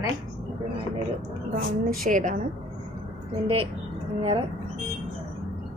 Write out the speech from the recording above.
ഇത് നല്ലൊരു ബ്രൗൺ ഷെയ്ഡാണ്. ഇതിന്റെ ഇന്നർ.